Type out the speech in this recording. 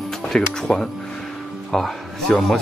这个船啊，喜欢模。